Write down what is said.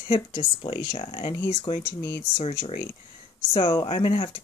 Hip dysplasia, and he's going to need surgery. So I'm going to have to